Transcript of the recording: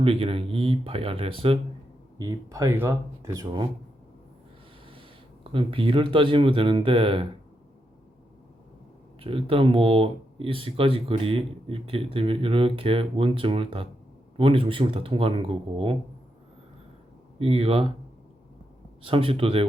둘레 길이는 2파이 r에서 2파이가 되죠. 그럼 B를 따지면 되는데, 일단 뭐 이 C까지 거리 이렇게 되면 이렇게 원점을 다 원의 중심을 다 통과하는 거고, 여기가 30도 되고.